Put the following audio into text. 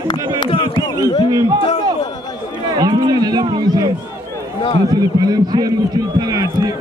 Yabona lela mroza bese libhale ebusweni ukuthi liphakathi.